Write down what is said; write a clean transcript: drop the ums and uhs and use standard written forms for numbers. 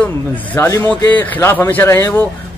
जालिमों के खिलाफ हमेशा रहे हैं वो।